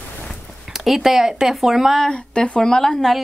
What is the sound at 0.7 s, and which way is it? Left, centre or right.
Speech, centre.